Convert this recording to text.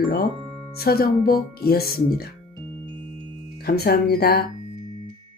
서정복이었습니다. 감사합니다.